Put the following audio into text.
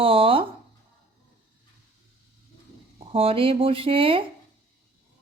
ঘরে বসে।